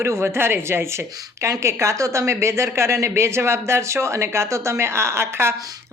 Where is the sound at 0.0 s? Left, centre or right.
Right.